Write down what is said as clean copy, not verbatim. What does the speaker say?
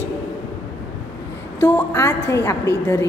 તો આ થઈ આપણી ધ.